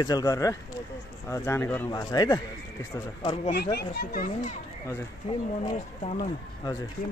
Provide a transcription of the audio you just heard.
गरेर जाने गर्नु भएको छ है त। त्यस्तो छ। अर्को कमेन्ट सर? अर्को कमेन्ट। हजुर। के मनोज तामाङ। हजुर। के।